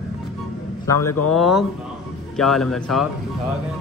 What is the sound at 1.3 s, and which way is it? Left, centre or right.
Speech, centre.